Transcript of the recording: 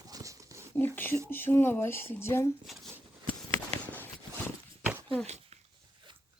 İlk şununla başlayacağım. Heh.